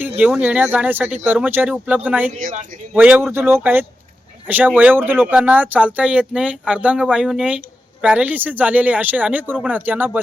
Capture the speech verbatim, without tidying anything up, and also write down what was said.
घेऊन येण्या जाण्यासाठी कर्मचारी उपलब्ध नाहीत. वयोवृद्ध लोक आहेत, अशा वयोवृद्ध लोकांना चालता येत नाही, अर्धांगवायूने पॅरालिसिस झालेले असे अनेक रुग्ण त्यांना बस.